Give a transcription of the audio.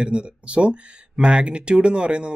വരുന്നത്. So magnitude എന്ന് പറയുന്നത്.